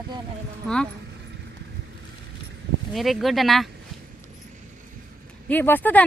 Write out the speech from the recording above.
Very good అన్నా. వస్తుందా?